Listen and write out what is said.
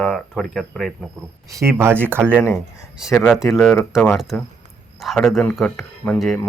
थोडक्यात प्रयत्न करू. ही भाजी खाल्ल्याने शरीरातील रक्त वाढतं, हाडं दणकट म्हणजे.